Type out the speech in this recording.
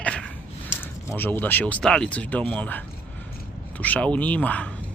Może uda się ustalić coś w domu, ale tu szału nie ma.